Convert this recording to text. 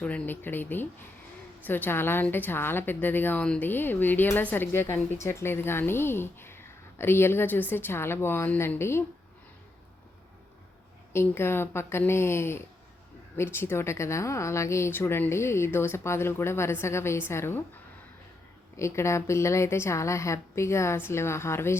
చూడండి ఇక్కడ ఇది. సో చాలా అంటే చాలా పెద్దదిగా ఉంది. వీడియోలో సరిగ్గా కనిపించట్లేదు కానీ రియల్గా చూస్తే చాలా బాగుందండి. ఇంకా పక్కనే మిర్చి తోట కదా, అలాగే చూడండి ఈ దోసపాదులు కూడా వరుసగా వేశారు. ఇక్కడ పిల్లలైతే చాలా హ్యాపీగా అసలు హార్వెస్ట్.